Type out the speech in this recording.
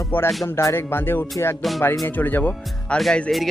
পর একদম ডাইরেক্ট বাঁধে উঠিয়ে একদম বাড়ি নিয়ে চলে যাব। আর গাইজ, এইদিকে।